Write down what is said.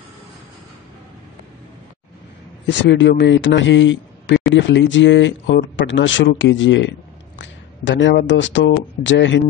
इस वीडियो में इतना ही। PDF लीजिए और पढ़ना शुरू कीजिए। धन्यवाद दोस्तों, जय हिंद।